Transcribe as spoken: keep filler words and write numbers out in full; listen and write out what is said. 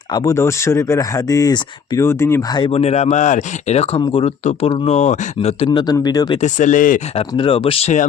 আবু দাউদ শরীফের হাদিস। প্রিয় দিনী ভাই বোনের আমার, এরকম গুরুত্বপূর্ণ নতুন নতুন ভিডিও পেতে চাইলে আপনারা অবশ্যই।